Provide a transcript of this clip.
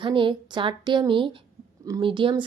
এখানে 4টে আমি মিডিয়াম।